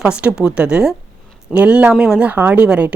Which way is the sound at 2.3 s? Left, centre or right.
Right.